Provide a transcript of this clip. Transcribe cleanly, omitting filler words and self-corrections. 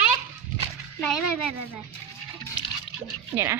ไหนไหนไหนไหนไหน เดี๋ยวนะ